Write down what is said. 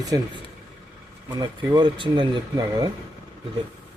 Medicines మనకు fever వచ్చిందని చెప్పినా కదా, ఇదే.